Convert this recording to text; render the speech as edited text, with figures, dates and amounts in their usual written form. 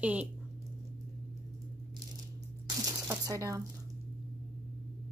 8. It's upside down.